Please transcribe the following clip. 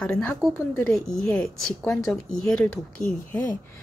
다른 학우분들의 이해, 직관적 이해를 돕기 위해.